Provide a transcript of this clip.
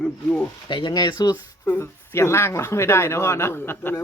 อยู่ แต่ยังไงสู้เซียนล่างเราไม่ได้นะพ่อเนาะ จังได